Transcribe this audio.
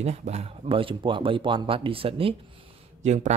ណាបាទបើចំពោះ3000វ៉ាត់ DC នេះយើងប្រើ។